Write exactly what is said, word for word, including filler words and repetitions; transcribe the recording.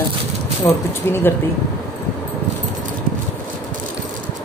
और कुछ भी नहीं करती।